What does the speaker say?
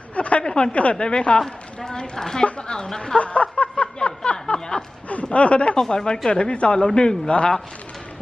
ให้เป็นวันเกิดได้ไหมคะ ได้ค่ะ ให้ก็เอานะคะเซ็ตใหญ่ขนาดเนี้ย เออได้ของขวัญวันเกิดให้พี่จอนแล้วหนึ่งนะคะ